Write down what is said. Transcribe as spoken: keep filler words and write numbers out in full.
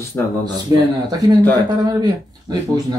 Znana nazwa. Smiena, taki mieli Tak. parę. No i później.